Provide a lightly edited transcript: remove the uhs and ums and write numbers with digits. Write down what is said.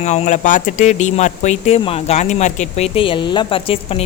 அவங்கள பார்த்துட்டு டிமார்ட் போயிட்டு காந்தி மார்க்கெட் போயிட்டு எல்லாம் பர்ச்சேஸ் பண்ணி.